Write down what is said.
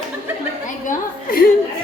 Ay, ga.